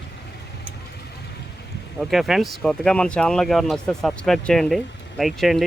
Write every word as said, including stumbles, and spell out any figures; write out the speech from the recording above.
Okay friends, కొత్తగా మన ఛానల్లోకి ఎవరైనా వస్తే సబ్స్క్రైబ్ చేయండి, లైక్ చేయండి.